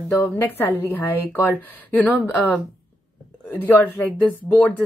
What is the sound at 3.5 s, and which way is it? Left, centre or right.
A woman's voice, left.